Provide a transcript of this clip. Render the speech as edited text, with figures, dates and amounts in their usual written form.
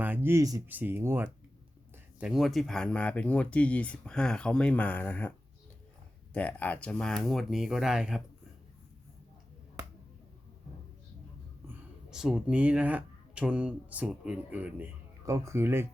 มา 24 งวด แต่งวดที่ผ่านมาเป็นงวดที่ 25 เขาไม่มานะฮะ แต่อาจจะมางวดนี้ก็ได้ครับ สูตรนี้นะฮะ ชนสูตรอื่นๆนี่ก็คือเลข